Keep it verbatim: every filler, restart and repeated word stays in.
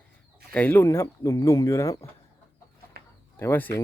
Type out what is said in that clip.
ไก่รุ่นครับ หนุ่มๆอยู่นะครับ แต่ว่าเสียง